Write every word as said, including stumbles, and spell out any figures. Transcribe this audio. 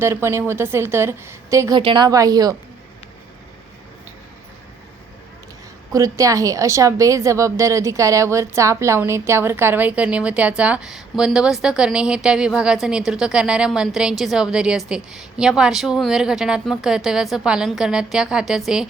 बेजबाबदारपणे होत असेल तर ते घटनाबाह्य कृत्य आहे. अशा बेजबाबदार अधिकाऱ्यावर चाप लावणे, त्यावर कारवाई करणे व त्याचा बंदोबस्त करणे हे त्या विभागाचं नेतृत्व करणाऱ्या मंत्र्यांची जबाबदारी असते. या पार्श्वभूमीवर घटनात्मक कर्तव्याचं पालन करण्यात त्या खात्याचे.